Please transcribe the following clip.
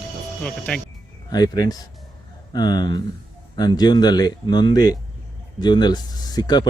Okay, thank you. Hi friends, ನನ್ನ ಜೀವನದಲ್ಲಿ ನೊಂದಿ ಜೀವನದಲ್ಲಿ ಸಿಕ್ಕಾಪಟ್ಟೆ.